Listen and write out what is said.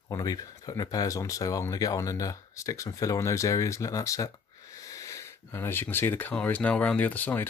Want to be putting repairs on, so I'm going to get on and stick some filler on those areas and let that set. And as you can see, the car is now around the other side.